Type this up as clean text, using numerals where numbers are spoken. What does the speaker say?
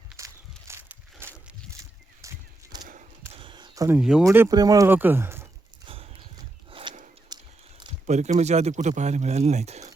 कारण एवढे प्रेमळ लोक परिक्रमेच्या आधी कुठे पाहायला मिळाले नाहीत.